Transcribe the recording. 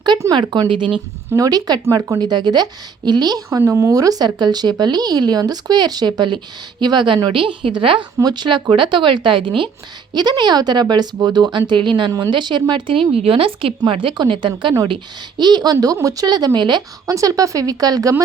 Cut ಮಾಡ್ಕೊಂಡಿದ್ದೀನಿ. ನೋಡಿ, cut ಮಾಡ್ಕೊಂಡಿದ್ದಾಗಿದೆ. ಇಲ್ಲಿ ಒಂದು 3 ಸರ್ಕಲ್ ಶೇಪಲ್ಲಿ, ಇಲ್ಲಿ ಒಂದು ಸ್ಕ್ವೇರ್ ಶೇಪಲ್ಲಿ. ಇವಾಗ ನೋಡಿ, ಇದರ ಮುಚ್ಚಳ ಕೂಡ ತಗೊಳ್ತಾ ಇದ್ದೀನಿ. ಇದನ್ನು ಯಾವ ಥರ ಬಳಸ್ಬೋದು ಅಂತೇಳಿ ನಾನು ಮುಂದೆ ಶೇರ್ ಮಾಡ್ತೀನಿ. ವಿಡಿಯೋನ ಸ್ಕಿಪ್ ಮಾಡದೆ ಕೊನೆ ತನಕ ನೋಡಿ. ಈ ಒಂದು ಮುಚ್ಚಳದ ಮೇಲೆ ಒಂದು ಸ್ವಲ್ಪ ಫೆವಿಕಾಲ್ ಗಮ್.